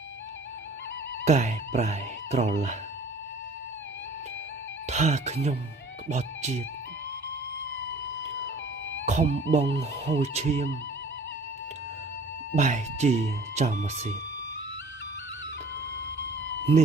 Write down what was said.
កែប្រែក្រឡាស់ថាខ្ញុំក្បត់ជាតិខំបងហូរឈាមបែរជាចោលមកសៀត។